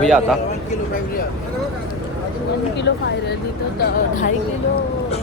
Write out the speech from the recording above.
आता. 1 kilo 5 riyal, तिथं 2.5 kilo.